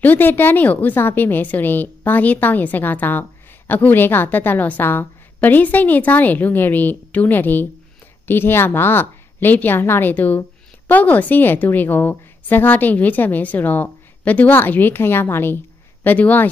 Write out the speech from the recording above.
လူသေးတန်းတွေကိုဦးစားပေးမယ်ဆိုတဲ့ဘာကြီးတောင်းရင်စကားကြောင့် အခုတည်းကတက်တက်လော့ဆောင်ပရိစိတ်နေကြတဲ့လူငယ်တွေဒူးနဲ့ဒီထဲကမှလိပ်ပြလှတဲ့သူပုတ်ကိုစီးတဲ့သူတွေကိုစကားတင်ရွေးချက်မယ်ဆိုတော့ ဘသူကအရွေးခံရမှာလဲ၊ ဘသူက